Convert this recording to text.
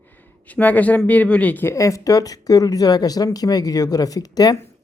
Şimdi arkadaşlarım 1 bölü 2 f4 görüldüğü üzere arkadaşlarım kime gidiyor grafikte?